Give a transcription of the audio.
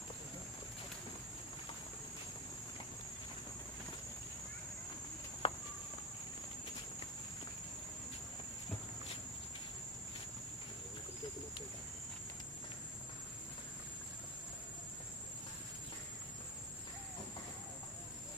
(no speech)